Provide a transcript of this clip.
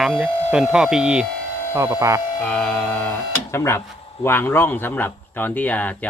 ำเนี่ยต้นท่อ PE ท่อประปา สำหรับวางร่องสำหรับตอนที่จะ